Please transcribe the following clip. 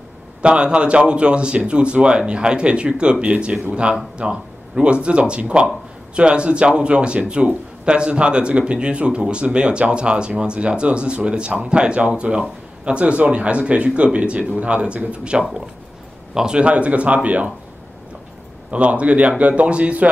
当然它的交互作用是显著之外，你还可以去个别解读它啊。如果是这种情况，虽然是交互作用显著，但是它的这个平均树图是没有交叉的情况之下，这种是所谓的常态交互作用。那这个时候你还是可以去个别解读它的这个主效果啊，所以它有这个差别哦，懂不懂？这个两个东西虽然。